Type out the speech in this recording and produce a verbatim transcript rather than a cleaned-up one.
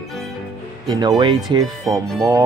Innovative for more.